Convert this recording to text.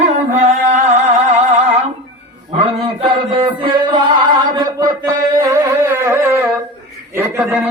ہن نی کردے سیوا وے پت، اک دن۔